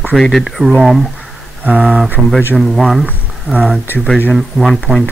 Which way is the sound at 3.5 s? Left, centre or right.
Right.